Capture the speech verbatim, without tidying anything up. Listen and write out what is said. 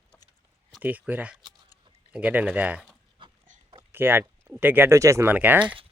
తీసుకురా గడ్డ అన్నదా? అంటే గడ్డ వచ్చేసింది మనకా.